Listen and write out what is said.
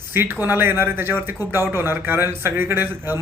Seat कोणाला येणार आहे त्याच्यावरती खूप डाऊट होणार, कारण सगळीकडे.